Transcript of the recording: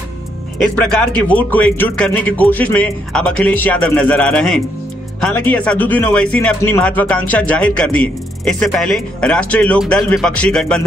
इस प्रकार के वोट को एकजुट करने की कोशिश में अब अखिलेश यादव नजर आ रहे हैं। हालांकि असदुद्दीन ओवैसी ने अपनी महत्वाकांक्षा जाहिर कर दी है। इससे पहले राष्ट्रीय लोकदल विपक्षी गठबंधन।